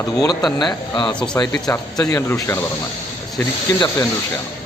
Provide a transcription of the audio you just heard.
അതുപോലെ തന്നെ സൊസൈറ്റി ചർച്ച ചെയ്യേണ്ട ഒരു വിഷയമാണ് പറയുന്നത്. ശരിക്കും ചർച്ച ചെയ്യേണ്ട ഒരു വിഷയമാണ്.